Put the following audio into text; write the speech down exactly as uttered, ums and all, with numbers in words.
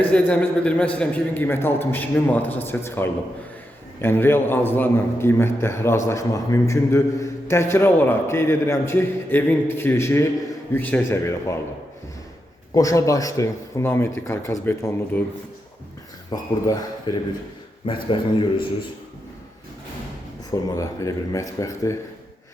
İzləyicilərimiz, bildirmək istəyirəm ki, evin qiyməti altmış iki min manata satışa çıxarılıb. Yəni real alıcılarla qiymətdə razılaşmaq mümkündür. Təkrar olaraq qeyd edirəm ki, evin tikilişi yüksək səviyyədə aparılıb. Qoşa daşdır, fundamenti karkaz betonludur. Bax, burada belə bir mətbəxini görürsünüz. Bu formada belə bir mətbəxdir.